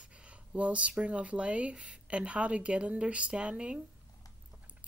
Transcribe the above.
wellspring of life, and how to get understanding.